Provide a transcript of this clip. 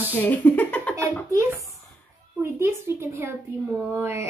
Okay. And this, with this we can help you more.